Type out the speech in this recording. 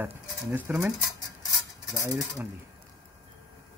Instrument, the iris only.